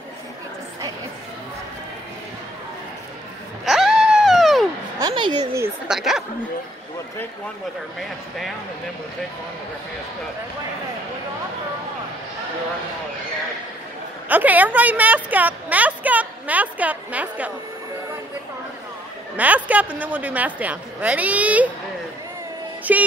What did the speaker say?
Oh! I may get these back up. We'll take one with our mask down, and then we'll take one with our mask up. Wait a minute, we off or on? We're on. Okay, everybody mask up, mask up, mask up, mask up. Mask up, and then we'll do mask down. Ready? Cheese.